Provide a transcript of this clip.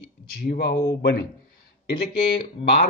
જીવાઓ બને. એટલે કે 12.